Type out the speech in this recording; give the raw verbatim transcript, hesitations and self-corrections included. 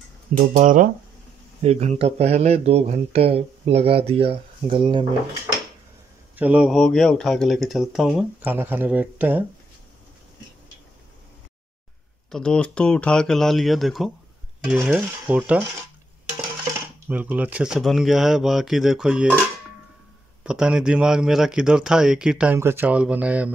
दोबारा एक घंटा पहले दो घंटे लगा दिया गलने में। चलो हो गया, उठा के लेके चलता हूँ मैं, खाना खाने बैठते हैं। तो दोस्तों उठा के ला लिया, देखो ये है पोटा, बिल्कुल अच्छे से बन गया है। बाकी देखो ये पता नहीं दिमाग मेरा किधर था, एक ही टाइम का चावल बनाया।